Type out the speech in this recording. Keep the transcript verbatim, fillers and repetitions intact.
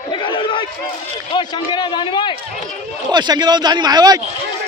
ओ शंकरराव जानी माय.